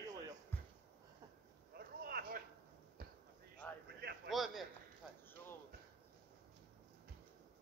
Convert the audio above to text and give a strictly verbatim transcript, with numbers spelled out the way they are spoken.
Ой, Мир. Тяжело.